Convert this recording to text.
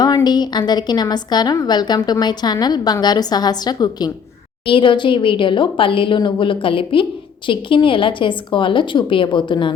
Hello అండి, అందరికీ నమస్కారం. Welcome to my channel బంగారు సహస్ర కుకింగ్. ఈరోజు ఈ వీడియోలో పల్లీలు నువ్వులు కలిపి చిక్కీని ఎలా చేసుకోవాలో చూపించబోతున్నాను.